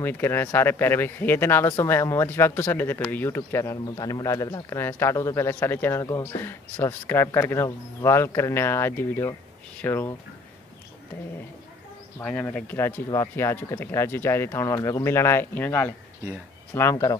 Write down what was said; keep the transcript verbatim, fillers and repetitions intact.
उम्मीद करना सारे प्यारे भाई खैरियत नाल हो। मैं मोहम्मद इशफाक, तुसां दे पे यूट्यूब चैनल मुल्तानी मुंडा दे व्लॉग करना स्टार्ट हो तो पहले सारे चैनल को सब्सक्राइब करके ना वाल करने अज दी वीडियो शुरू। ते भाईजान मेरा कराची तो वापसी आ चुके थे, कराची च आए थे हुन वाल मेरे को मिलना है, इवें गल है। सलाम करो।